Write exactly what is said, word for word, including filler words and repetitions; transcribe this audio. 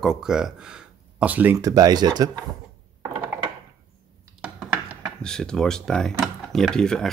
Ook uh, als link erbij zetten. Er zit worst bij. Je hebt hier.